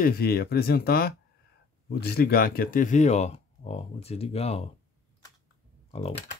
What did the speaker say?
TV, apresentar. Vou desligar aqui a TV, ó. Ó, vou desligar, ó. Olha lá.